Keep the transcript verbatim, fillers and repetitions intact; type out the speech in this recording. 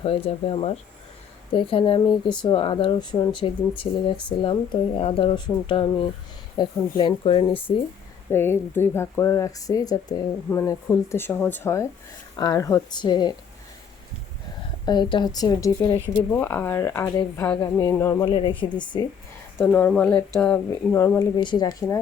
হয়ে যাবে আমার। তো এখানে আমি কিছু আদা রসুন সেদিন ছিলে রাখছিলাম, তো এই আদা রসুনটা আমি এখন ব্লেন্ড করে নিছি। এই দুই ভাগ করে রাখছি যাতে মানে খুলতে সহজ হয়। আর হচ্ছে এটা হচ্ছে ডিপে রেখে দিব, আর আরেক ভাগ আমি নর্মালে রেখে দিছি। তো নর্মালেরটা নর্মালে বেশি রাখি না।